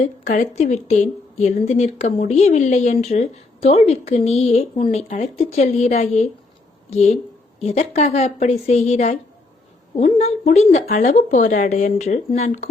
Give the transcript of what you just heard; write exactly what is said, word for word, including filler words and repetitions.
களைத்து விட்டேன், எழுந்து நிற்க முடியவில்லை என்று தோல்விக்கு நீயே உன்னை அழைத்துச் செல்கிறாயே, ஏன், எதற்காக அப்படி செய்கிறாய்? உன்னால் முடிந்த அளவு போராடு என்று நான்.